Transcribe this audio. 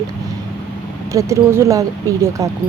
ప్రతిరోజు లాగా వీడియో కాకుండా.